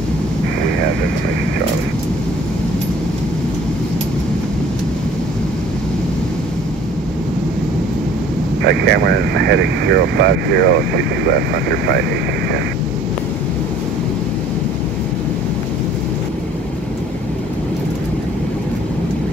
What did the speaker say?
We have information Charlie. Cameron heading 050, 22 left, Frontier Flight 1810.